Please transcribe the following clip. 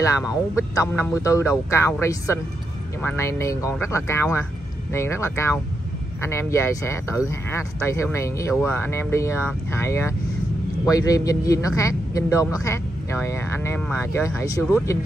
Là mẫu bít tông 54 đầu cao Racing, nhưng mà này niền còn rất là cao ha, niền rất là cao. Anh em về sẽ tự hạ tùy theo niền, ví dụ anh em đi hệ quay rim dinh zin nó khác, dinh đôn nó khác, rồi anh em mà chơi hệ siêu rút dinh.